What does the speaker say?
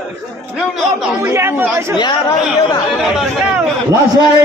Last.